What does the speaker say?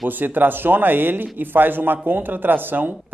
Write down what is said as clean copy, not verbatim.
Você traciona ele e faz uma contratração.